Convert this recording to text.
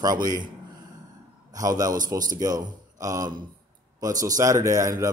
Probably how that was supposed to go. But so Saturday I ended up